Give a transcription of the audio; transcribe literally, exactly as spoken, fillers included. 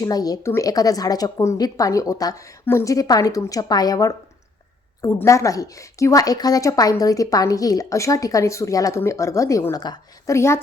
नाही आहे. तुम्ही एखाद्या झाडाच्या कुंडीत पाणी ओता म्हणजे ते पाणी तुमच्या पायावर उडणार नाही किंवा एखाद्याच्या पायंदळी ते पाणी येईल अशा ठिकाणी सूर्याला तुम्ही अर्घ देऊ नका. तर ह्या.